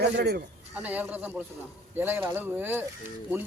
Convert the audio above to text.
அண்ணா 7.5 தான் போட சொல்றான். இலைகள் அளவு.